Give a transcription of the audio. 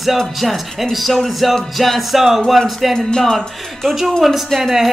Of giants and the shoulders of giants are what I'm standing on. Don't you understand? I